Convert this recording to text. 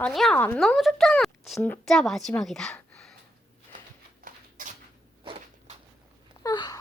아니야, 안 넘어졌잖아. 진짜 마지막이다.